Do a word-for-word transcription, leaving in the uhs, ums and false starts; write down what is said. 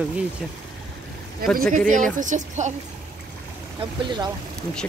Видите, Я бы не хотела подзагорели. сейчас плавать. Я бы полежала. Вообще.